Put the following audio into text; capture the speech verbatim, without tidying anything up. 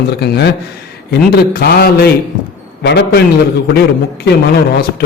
வந்திருக்கேங்க. இன்று காலை வடபழனியில் இருக்கக்கூடிய ஒரு முக்கியமான ஒரு ஹாஸ்பிட்டல்.